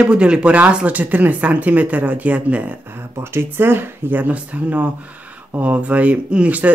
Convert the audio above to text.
Ne bude li porasla 14 cm od jedne bočice, jednostavno ništa.